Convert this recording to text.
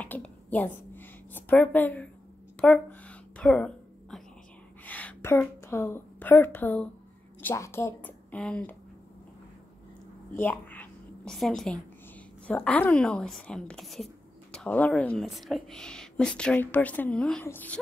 Yes, it's purple, purple, okay, purple, purple jacket, and yeah, same thing. So I don't know it's him because he's taller than mystery person. No,